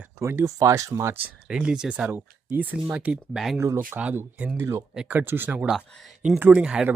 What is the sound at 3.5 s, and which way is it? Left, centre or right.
Speech, right.